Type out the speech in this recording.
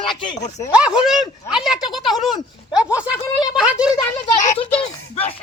রাখি। এ শুনুন, আমি একটা কথা শুনুন, এ ফসা করলে বাহাদুরি দাঁড়িয়ে যায়, বুঝছেন কি?